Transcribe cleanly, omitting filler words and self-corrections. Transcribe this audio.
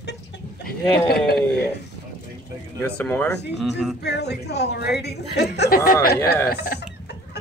Yay. You want some more? She's just barely tolerating this. Oh, yes.